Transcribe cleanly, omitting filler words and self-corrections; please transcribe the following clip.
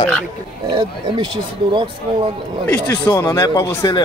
É mestiço Durox com Mestiçona, né? Pra você levar.